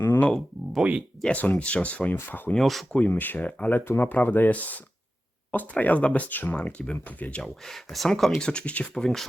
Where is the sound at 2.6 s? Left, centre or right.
Centre.